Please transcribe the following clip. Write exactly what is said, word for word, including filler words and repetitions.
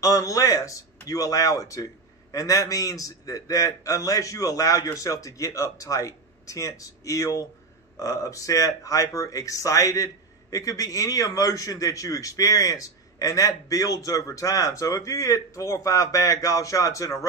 Unless you allow it to. And that means that, that unless you allow yourself to get uptight, tense, ill, uh, upset, hyper, excited, it could be any emotion that you experience, and that builds over time. So if you hit four or five bad golf shots in a row,